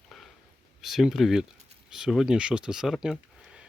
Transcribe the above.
Всім привіт! Сьогодні 6 серпня.